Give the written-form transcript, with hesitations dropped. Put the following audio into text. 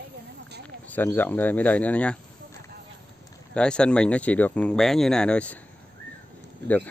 Sân rộng đây mới đây nữa nhá. Đấy, sân mình nó chỉ được bé như này thôi. Được.